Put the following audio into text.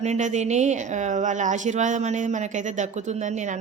నిండా తిని వాళ్ళ ఆశీర్వాదం అనేది మనకైతే దక్కుతుందని నేను.